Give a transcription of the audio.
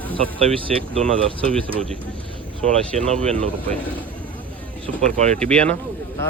27/1/2026 रोजी 1699 रुपये. Super quality बियाणं.